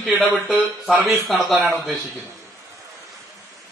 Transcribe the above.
ഇടവിട്ട് സർവീസ് നടത്താനാണ് ഉദ്ദേശിക്കുന്നത്.